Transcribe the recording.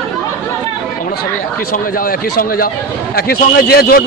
তোমরা সবাই একই সঙ্গে যাও, একই সঙ্গে যাও, একই সঙ্গে যে জোট।